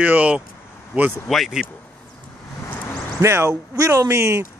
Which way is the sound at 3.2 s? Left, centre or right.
Right.